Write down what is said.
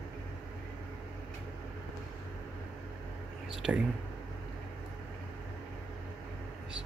Cedhak ini.